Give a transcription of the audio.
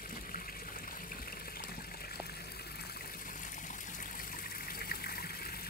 (no speech)